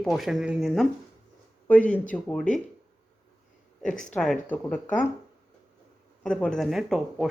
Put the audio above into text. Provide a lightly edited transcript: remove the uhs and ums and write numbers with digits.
പോർഷനിൽ നിന്നും 1 ഇഞ്ച് കൂടി എക്സ്ട്രാ എടുത്ത് കൊടുക്കാം. അതുപോലെ തന്നെ ടോപ്പ്.